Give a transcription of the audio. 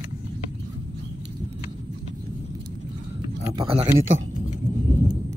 Napakalaki nito.